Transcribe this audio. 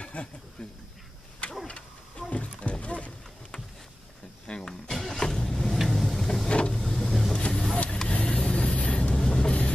Hey. Hang on.